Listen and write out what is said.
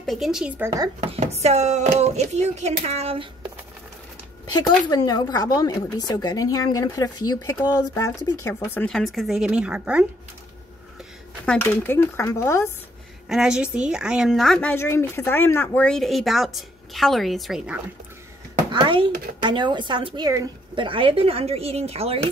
Bacon cheeseburger. So if you can have pickles with no problem, it would be so good in here. I'm going to put a few pickles, but I have to be careful sometimes because they give me heartburn. My bacon crumbles. And as you see, I am not measuring because I am not worried about calories right now. I know it sounds weird, but I have been under eating calories.